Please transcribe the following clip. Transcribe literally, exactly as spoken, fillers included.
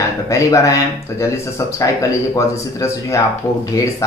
Channel पर पहली बार आए हैं तो जल्दी से सब्सक्राइब कर लीजिए, because इसी तरह से जो है आपको ढेर सारे।